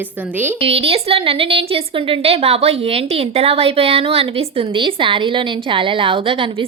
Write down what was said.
ఈ వీడియోస్ లో నన్ను నేను చేసుకుంటుంటే బాబోయ్ ఏంటి ఇంతలా అయిపోయాను అనిపిస్తుంది. శారీలో నేను చాలా లావుగా కనిపిస్తుంది.